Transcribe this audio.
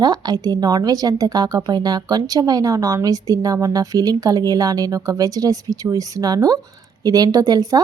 అయితే non veg అంత కాకపోయినా కొంచెమైనా నాన్ వెజ్ తిన్నామన్న ఫీలింగ్ కలిగేలా నేను ఒక వెజ్ రెసిపీ చూపిస్తున్నాను. ఇదేంటో తెలుసా?